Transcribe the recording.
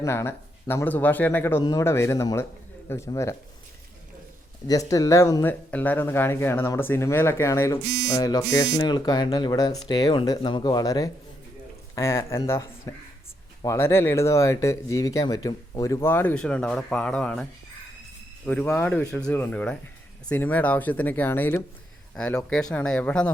ആണ്. നമ്മൾ സുഭാഷ് ചേട്ടനെക്കാട്ട് ഒന്നുകൂടെ വരും. നമ്മൾ ചോദിച്ചും വരാം. ജസ്റ്റ് എല്ലാവരും ഒന്ന് കാണിക്കുകയാണ്. നമ്മുടെ സിനിമയിലൊക്കെ ആണെങ്കിലും ലൊക്കേഷനുകൾക്കാണെങ്കിലും ഇവിടെ സ്റ്റേ ഉണ്ട്. നമുക്ക് വളരെ എന്താ വളരെ ലളിതമായിട്ട് ജീവിക്കാൻ പറ്റും. ഒരുപാട് വിഷ്വലുണ്ട് അവിടെ, പാടമാണ്, ഒരുപാട് വിഷ്വൽസുകളുണ്ട് ഇവിടെ. സിനിമയുടെ ആവശ്യത്തിനൊക്കെ ആണെങ്കിലും ലൊക്കേഷനാണ് എവിടെ.